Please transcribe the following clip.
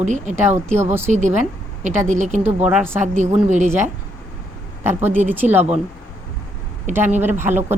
এটা অতি অবশ্যই দেবেন, এটা দিলে কিন্তু বড়ার স্বাদ দ্বিগুণ বেড়ে যায়। তারপর দিয়ে দিচ্ছি লবণ। এটা আমি এবারে ভালো করে।